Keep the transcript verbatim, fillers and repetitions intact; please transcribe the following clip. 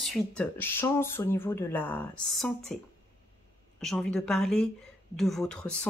Ensuite, chance au niveau de la santé. J'ai envie de parler de votre santé.